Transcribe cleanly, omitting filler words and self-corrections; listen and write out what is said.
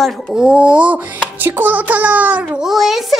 Oo, çikolatalar. Oo, en